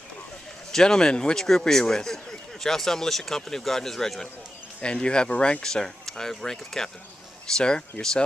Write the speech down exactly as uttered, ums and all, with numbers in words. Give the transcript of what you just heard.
Gentlemen, which group are you with? Charlestown Militia Company of Gardner's Regiment. And you have a rank, sir? I have rank of captain. Sir, yourself?